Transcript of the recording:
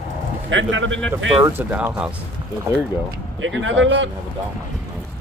The birds a dollhouse. There you go. Take another look. Have a dollhouse.